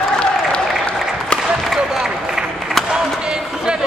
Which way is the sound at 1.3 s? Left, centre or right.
Left.